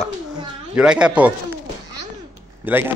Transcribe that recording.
You like apple? You like apple?